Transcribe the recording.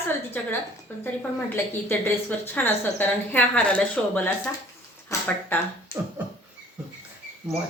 असेल तिच्याकडं, पण तरी पण म्हटलं की त्या ड्रेसवर छान असं, कारण ह्या हाराला शोभल असा हा पट्टा.